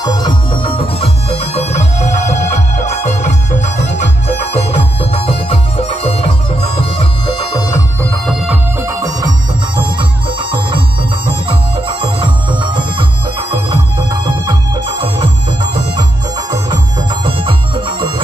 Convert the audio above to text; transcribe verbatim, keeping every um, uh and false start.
(no speech)